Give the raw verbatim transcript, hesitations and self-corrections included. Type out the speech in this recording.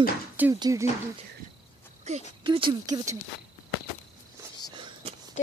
Dude, dude, dude, dude, dude. Okay, give it to me, give it to me.